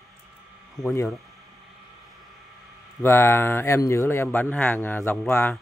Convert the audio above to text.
Không có nhiều đâu. Và em nhớ là em bán hàng dòng loa.